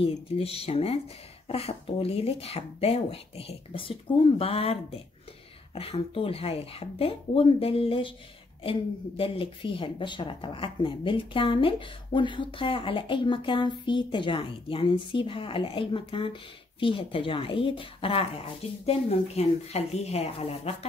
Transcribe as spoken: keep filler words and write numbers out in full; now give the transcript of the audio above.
للشمس. راح تطولي لك حبة واحدة هيك بس تكون باردة. راح نطول هاي الحبة ونبلش ندلك فيها البشرة تبعتنا بالكامل، ونحطها على أي مكان فيه تجاعيد، يعني نسيبها على أي مكان فيها تجاعيد. رائعة جدا، ممكن نخليها على الرقبة.